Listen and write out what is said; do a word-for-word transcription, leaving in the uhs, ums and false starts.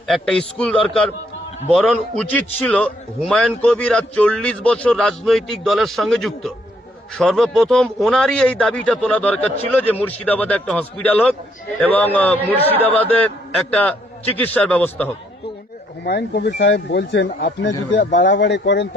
একটা স্কুল দরকার। বরং উচিত ছিল, হুমায়ুন কবির আজ চল্লিশ বছর রাজনৈতিক দলের সঙ্গে যুক্ত, সর্বপ্রথম ওনারই এই দাবিটা তোলা দরকার ছিল যে মুর্শিদাবাদে একটা হসপিটাল হোক এবং মুর্শিদাবাদে একটা চিকিৎসার ব্যবস্থা হোক। তো হুমায়ুন কবির সাহেব বলছেন, আপনি যদি বাড়াবাড়ি করেন।